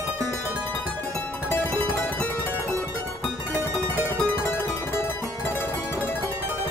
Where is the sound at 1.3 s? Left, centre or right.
Left.